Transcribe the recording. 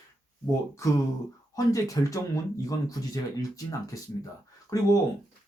뭐 그 헌재 결정문 이건 굳이 제가 읽지는 않겠습니다. 그리고